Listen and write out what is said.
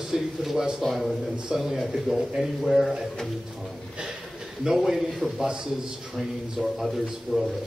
City to the West Island, and suddenly I could go anywhere at any time. No waiting for buses, trains, or others for a lift.